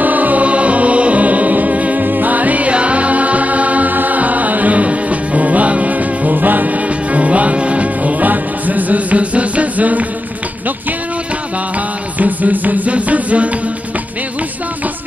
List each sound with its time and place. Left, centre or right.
0.0 s music: right
7.1 s music: right
12.2 s music: right